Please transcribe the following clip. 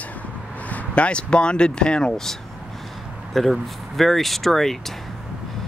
Nice bonded panels that are very straight.